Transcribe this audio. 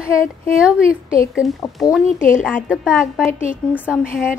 Here we've taken a ponytail at the back by taking some hair.